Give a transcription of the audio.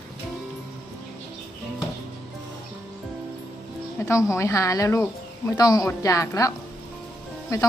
ไม่ต้องโหยหาแล้วลูก ไม่ต้องอดอยากแล้ว ไม่ต้อง